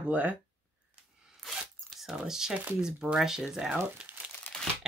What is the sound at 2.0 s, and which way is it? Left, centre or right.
Speech, centre.